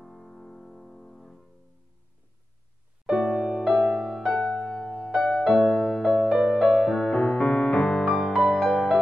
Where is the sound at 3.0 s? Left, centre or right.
Centre.